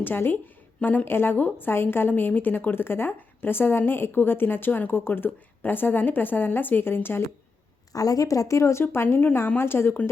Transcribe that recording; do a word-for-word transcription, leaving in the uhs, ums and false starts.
మనం ఎలాగూ సాయంకాలం ఏమీ తినకూడదు కదా, ప్రసాదాన్ని ఎక్కువగా తినచ్చు అనుకోకూడదు. ప్రసాదాన్ని ప్రసాదంలా స్వీకరించాలి. అలాగే ప్రతిరోజు పన్నెండు నామాలు చదువుకుంటే.